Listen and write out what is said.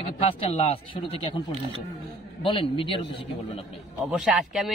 First and last, শুরু থেকে এখন পর্যন্ত বলেন, মিডিয়ার উদ্দেশ্যে কি বলবেন আপনি? অবশ্যই আজকে আমি।